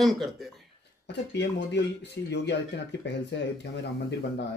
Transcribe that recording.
करते रहे। अच्छा, पीएम मोदी और योगी आदित्यनाथ की पहल से अयोध्या में राम मंदिर बन रहा है।